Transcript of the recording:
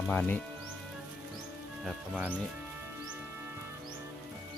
มาณนี้ ครับประมาณนี้